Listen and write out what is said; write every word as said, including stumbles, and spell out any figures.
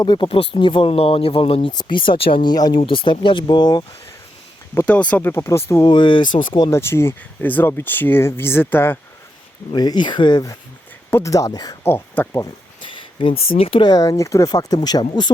Po prostu nie wolno, nie wolno nic pisać ani, ani udostępniać, bo, bo te osoby po prostu y, są skłonne ci zrobić wizytę y, ich y, poddanych. O, tak powiem. Więc niektóre, niektóre fakty musiałem usunąć.